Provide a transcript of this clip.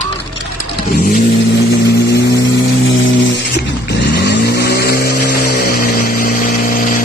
(no speech)